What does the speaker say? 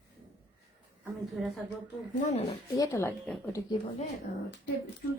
আমি ধরে থাকবো আপু? না না না, ইয়েটা লাগবে, ওটা কি বলে, চুল।